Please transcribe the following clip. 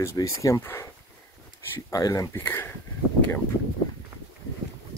Base Camp și Island Peak Camp.